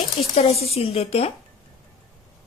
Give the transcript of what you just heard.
इस तरह से सील देते हैं।